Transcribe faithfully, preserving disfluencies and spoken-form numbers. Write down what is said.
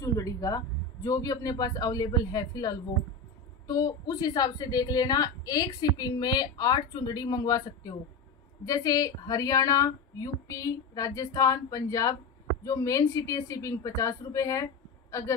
चुंदड़ी का जो भी अपने पास अवेलेबल है फिलहाल वो, तो उस हिसाब से देख लेना। एक शिपिंग में आठ चुंदड़ी मंगवा सकते हो। जैसे हरियाणा, यूपी, राजस्थान, पंजाब जो मेन सिटी है, शिपिंग पचास रुपये है। अगर।